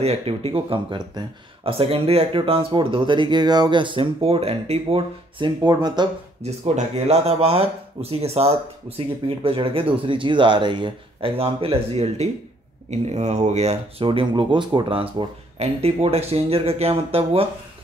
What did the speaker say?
Activity को कम करते हैं। अब secondary active transport दो तरीके का हो गया, symport, antiport. Symport मतलब जिसको ढकेला था बाहर उसी के साथ उसी की पीठ पे चढ़ के दूसरी चीज़ आ रही है। एग्जाम्पल SGLT हो गया, sodium glucose co transport. Antiport exchanger का क्या मतलब हुआ?